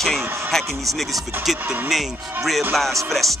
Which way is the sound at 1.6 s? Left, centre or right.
Right.